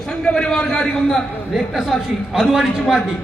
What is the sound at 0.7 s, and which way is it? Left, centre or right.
Speech, centre.